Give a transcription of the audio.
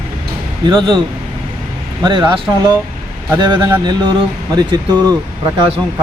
ఈరోజు మరి రాష్ట్రంలో అదేవిధంగా నెల్లూరు, మరి చిత్తూరు, ప్రకాశం,